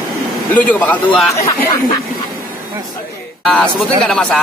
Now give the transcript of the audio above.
Lu juga bakal tua. Sebetulnya nggak ada masalah.